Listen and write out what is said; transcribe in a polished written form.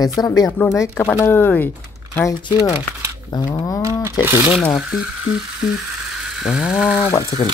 Rất là đẹp luôn đấy các bạn ơi. Hay chưa? Đó, chạy thử luôn là pip pip pip. Đó, bạn chỉ cần.